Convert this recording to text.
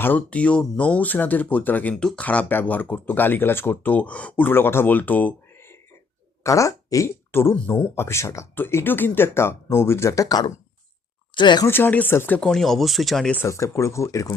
ভারতীয় নৌসেনাদের প্রতি তারা কিন্তু খারাপ ব্যবহার করতো, গালিগালাজ করতো, উল্টোপাল্টা কথা বলতো। কারা? এই তরুণ নৌ অফিসাররা। তো এটিও কিন্তু একটা নৌবিদ্রোহের একটা কারণ। যারা এখনও চ্যানেলটিকে সাবস্ক্রাইব করেনি, অবশ্যই চ্যানেলটিকে সাবস্ক্রাইব করে রাখো এরকম।